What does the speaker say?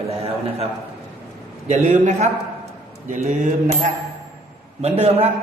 แล้วนะครับ อย่าลืมนะครับ อย่าลืมนะฮะ เหมือนเดิมฮะ